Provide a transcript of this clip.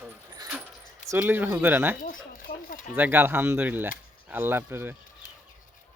40 বছর ধরে না? যাক আলহামদুলিল্লাহ, আল্লাহ আপনার।